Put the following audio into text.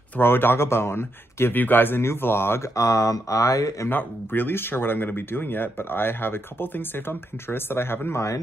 Throw a dog a bone, give you guys a new vlog. I am not really sure what I'm gonna be doing yet, but I have a couple things saved on Pinterest that I have in mind.